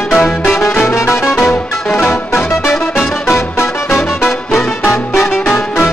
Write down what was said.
(no speech)